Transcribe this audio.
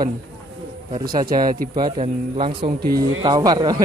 Baru saja tiba dan langsung ditawar.